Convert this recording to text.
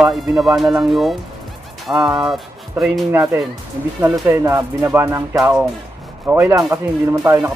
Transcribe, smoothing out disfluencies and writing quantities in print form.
Ibinaba na lang yung training natin. Imbis na Lucena, binaba ng Tiaong. Okay lang kasi hindi naman tayo.